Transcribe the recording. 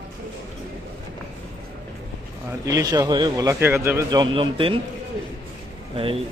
আর ইলিশা হয়ে ভোলা খেয়া যাবে জমজম 3। এই।